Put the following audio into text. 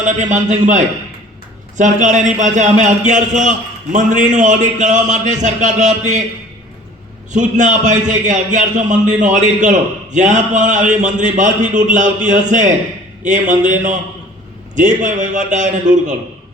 નથી માનસિંહભાઈ. સરકાર એની પાસે અમે 1100 મંદિરનું ઓડિટ કરવા માટે સરકાર તરફથી સૂચના અપાઈ છે કે 1100 મંદિરનું ઓડિટ કરો. જ્યાં પણ આવી મંદિર બહારથી દૂધ લાવતી હશે એ મંદિરનો જે પણ વહીવટદાર એને દૂર કરો.